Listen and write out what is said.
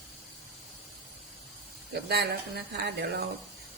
เกือบได้แล้วนะคะ เดี๋ยวเรา